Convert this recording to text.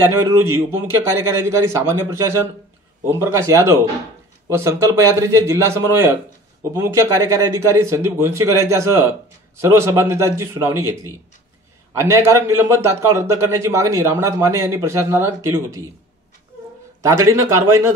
जानेवारी रोजी उपमुख्य कार्यकारी अधिकारी सामान्य प्रशासन ओमप्रकाश यादव व संकल्प यात्रेचे जिल्हा समन्वयक उपमुख्य कार्यकारी अधिकारी संदीप घोणसीकर यांच्यासह सर्व संबंधितांची सुनावणी घेतली. अन्यायकारक निलंबन तात्काळ रद्द करण्याची मागणी रामनाथ माने यांनी प्रशासनाला केली होती. तातडीनं कारवाई न.